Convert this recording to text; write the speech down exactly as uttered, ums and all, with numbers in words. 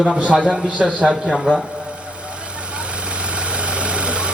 জনাব শাহজাহান বিশ্বাস সাহেবকে আমরা।